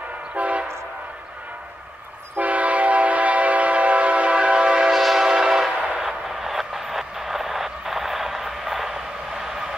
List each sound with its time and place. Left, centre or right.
0.4 s train: right
2.3 s train: right; by 9.8 s centre